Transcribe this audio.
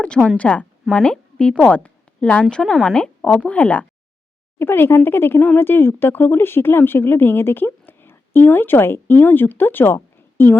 ঝঞ্ঝা মানে বিপদ, লাঞ্ছনা মানে অবহেলা। এবার এখান থেকে দেখে নাও আমরা যে যুক্তাক্ষরগুলি শিখলাম সেগুলো ভেঙে দেখি। ইয়ই চয়, ইয় যুক্ত চ, ইয়।